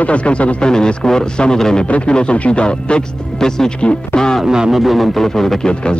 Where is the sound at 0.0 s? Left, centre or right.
Left.